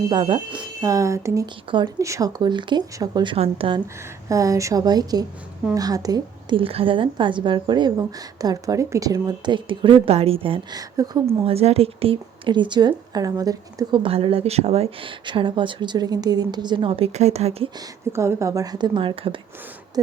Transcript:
বাবা তিনি কী করেন, সকলকে, সকল সন্তান সবাইকে হাতে তিল খাজা দেন পাঁচবার করে এবং তারপরে পিঠের মধ্যে একটি করে বাড়ি দেন। তো খুব মজার একটি রিচুয়াল, আর আমাদের কিন্তু খুব ভালো লাগে। সবাই সারা বছর জুড়ে কিন্তু এই দিনটির জন্য অপেক্ষায় থাকে যে কবে বাবার হাতে মার খাবে। তো।